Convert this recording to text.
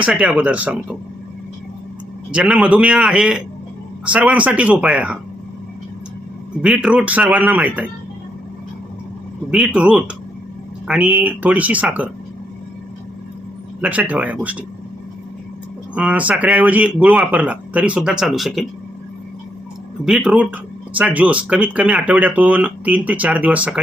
साठी अगोदर सांगतो, ज्यांना मधुमेह आहे सर्वांसाठीच उपाय आहे हा. बीटरूट सर्वांना माहीत आहे. बीटरूट आणि थोडीशी साखर, लक्षात ठेवा या गोष्टी. साखरेऐवजी गुळ वापरला तरी सुद्धा चालू शकेल. बीटरूटचा ज्यूस कमीत कमी आठवड्यातून 3 ते 4 दिवस सकाळी.